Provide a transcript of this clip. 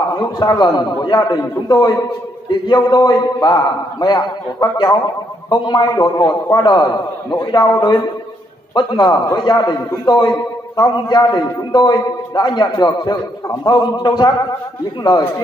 Hữu xa gần của gia đình chúng tôi. Chị dâu tôi, bà mẹ của các cháu không may đột ngột qua đời, nỗi đau đớn bất ngờ với gia đình chúng tôi. Song gia đình chúng tôi đã nhận được sự cảm thông sâu sắc, những lời chia.